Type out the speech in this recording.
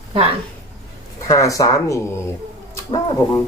ค่ะ 53นี่บ้าผม